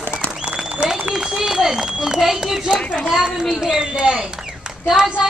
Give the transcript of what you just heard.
Thank you, Stephen, and thank you, Jim, for having me here today. Guys, I